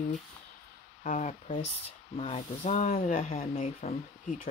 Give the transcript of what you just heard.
How I pressed my design that I had made from heat.